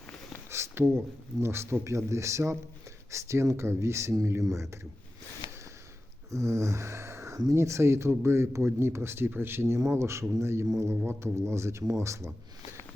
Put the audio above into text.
100 на 150, стінка 8 мм. Мені цієї труби по одній простій причині мало, що в неї маловато влазить масла.